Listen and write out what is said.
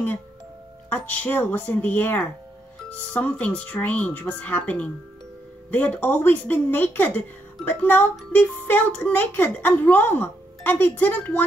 A chill was in the air. Something strange was happening. They had always been naked, but now they felt naked and wrong, and they didn't want.